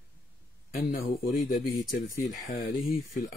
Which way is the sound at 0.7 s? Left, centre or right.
Left.